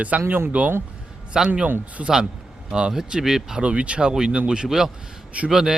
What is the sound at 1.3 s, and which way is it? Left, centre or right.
Speech, centre.